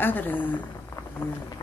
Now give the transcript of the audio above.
아들은.